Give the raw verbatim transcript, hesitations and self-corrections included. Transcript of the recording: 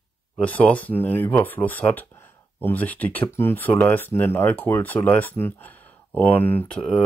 Ressourcen in Überfluss hat, um sich die Kippen zu leisten, den Alkohol zu leisten und äh,